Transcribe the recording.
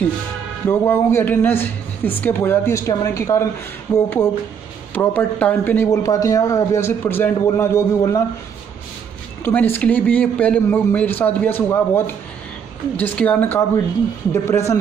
लोग बागों की अटेंडेंस स्किप हो जाती है स्टैमरिंग के कारण, वो प्रॉपर टाइम पे नहीं बोल पाते हैं, अब जैसे प्रेजेंट बोलना जो भी बोलना। तो मैंने इसके लिए भी पहले मेरे साथ भी ऐसा हुआ बहुत, जिसके कारण काफ़ी डिप्रेशन।